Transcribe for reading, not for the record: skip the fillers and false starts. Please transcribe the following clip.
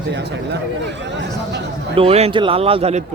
या साईडला. डोळे यांचे लाल लाल झालेत.